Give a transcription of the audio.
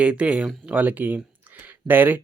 అయితే వాళ్ళకి డైరెక్ట్.